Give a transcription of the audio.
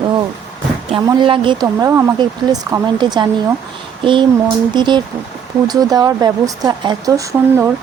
তো কেমন লাগে তোমরাও আমাকে প্লিজ কমেন্টে জানিও। এই মন্দিরের পুজো দেওয়ার ব্যবস্থা এত সুন্দর।